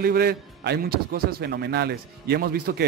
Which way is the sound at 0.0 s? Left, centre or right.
Right.